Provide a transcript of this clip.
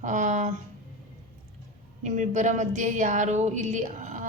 ನಿಮ್ಮಿಬ್ಬರ ಮಧ್ಯೆ ಯಾರೋ ಇಲ್ಲಿ.